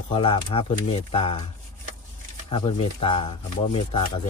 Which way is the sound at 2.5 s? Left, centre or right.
Centre.